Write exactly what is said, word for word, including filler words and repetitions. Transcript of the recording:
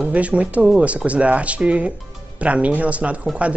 Eu vejo muito essa coisa da arte, pra mim, relacionada com quadrinhos.